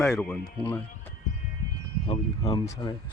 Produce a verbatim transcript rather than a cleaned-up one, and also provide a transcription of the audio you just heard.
홍나이로 보입니다. 홍나이. 아버지 감사해.